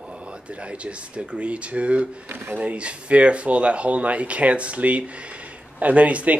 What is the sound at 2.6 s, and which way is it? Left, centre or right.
Speech, right.